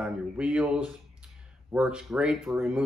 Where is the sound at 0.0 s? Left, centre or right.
Centre.